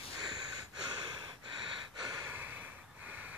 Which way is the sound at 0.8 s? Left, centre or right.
Right.